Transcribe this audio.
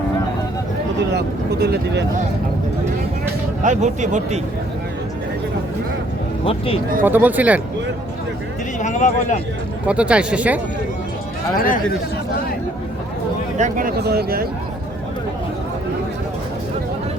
কত দিবেন ভাই? ভর্তি ভর্তি ভর্তি। কত বলছিলেন? 30 ভাঙবা কইলাম। কত চাই শেষে? একবারে কত হবে ভাই?